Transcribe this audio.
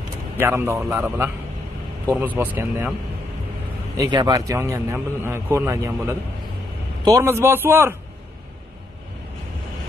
Garmdorilari bilan tormoz bosganda ham, gabarit yonganda ham ko'rinadigan bo'ladi. Tormoz bosib yubor.